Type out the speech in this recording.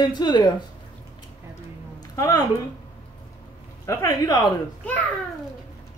Into this. Hold on, boo. I can't eat all this.